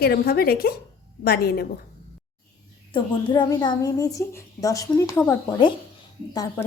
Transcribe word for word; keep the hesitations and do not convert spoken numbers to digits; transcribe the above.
এরমভাবে রেখে বানিয়ে নেব। তো বন্ধুরা, আমি নামিয়ে নিয়েছি। দশ মিনিট হবার পরে তারপরে।